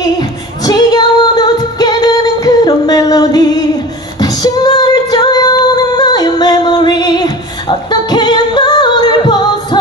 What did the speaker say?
지겨워도 듣게 되는 그런 멜로디. 다시 나를 조여오는 너의 메모리. 어떻게 해야 너를 벗어.